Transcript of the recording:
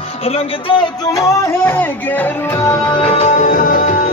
रंग दे तुम है गेरुआ।